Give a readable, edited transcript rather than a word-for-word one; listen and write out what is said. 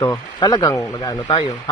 Talagang mag-ano tayo.